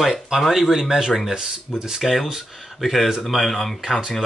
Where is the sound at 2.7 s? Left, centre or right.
Centre.